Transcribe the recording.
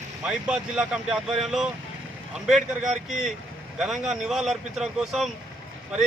మహిబాద్ జిల్లా కమిటీ ఆధ్వర్యంలో అంబేద్కర్ గారికి ఘనంగా నివాళులర్పించడం కోసం మరి.